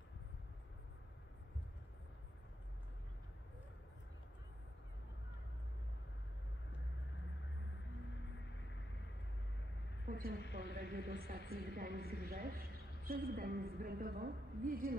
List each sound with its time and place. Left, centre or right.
10.0 s a sound: right
10.4 s a woman's voice: left
10.7 s a woman's voice: right